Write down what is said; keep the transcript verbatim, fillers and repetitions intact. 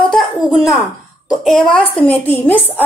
होता है उगना, तो एवास्त मेती मीन्स।